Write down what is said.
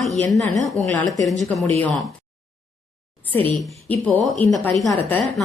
என்னன்னு உங்களால தெரிஞ்சுக்க முடியும். சரி, இப்போ இந்த பரிகாரத்தை